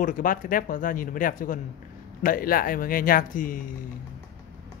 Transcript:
Được cái bát cái tép nó ra nhìn nó mới đẹp, chứ còn đậy lại mà nghe nhạc thì.